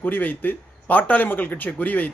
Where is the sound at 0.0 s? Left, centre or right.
Left.